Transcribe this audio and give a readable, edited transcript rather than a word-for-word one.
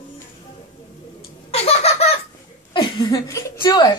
Chew it.